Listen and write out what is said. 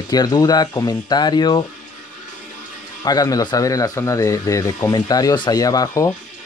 Cualquier duda, comentario, háganmelo saber en la zona de comentarios ahí abajo.